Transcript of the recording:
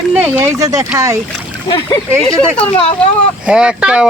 নেই, এই যে দেখাই, এই যে দেখো। একটা।